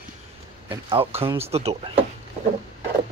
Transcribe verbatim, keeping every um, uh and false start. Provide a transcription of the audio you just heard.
And out comes the door.